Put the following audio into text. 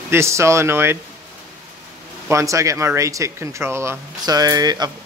This solenoid once I get my retic controller. So